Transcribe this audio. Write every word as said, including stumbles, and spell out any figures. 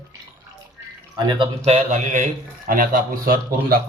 आणि आता आपली तयार झालेली आहे आणि आता आपण सर्व करून दाखवू.